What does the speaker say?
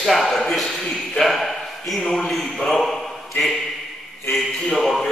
Stata descritta in un libro che chi lo vuol